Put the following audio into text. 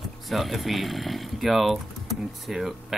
So if we go into